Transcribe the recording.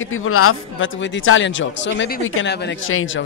People laugh, but with Italian jokes. So maybe we can have an exchange of.